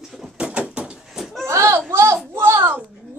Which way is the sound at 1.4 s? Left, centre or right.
Right.